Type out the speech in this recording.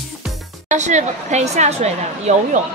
那是可以下水的，游泳。